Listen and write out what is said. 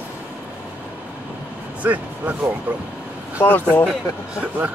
Sì, la compro. Posto? La